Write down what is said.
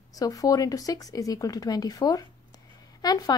So 4 into 6 is equal to 24. And